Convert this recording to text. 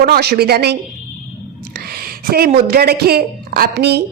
কোনো অসুবিধা নেই। সেই মুদ্রা রেখে আপনি